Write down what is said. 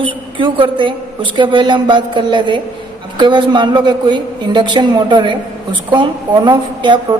क्यों करते हैं उसके पहले हम बात कर लेते हैं। आपके पास मान लो कि कोई इंडक्शन मोटर है, उसको हम ऑन ऑफ या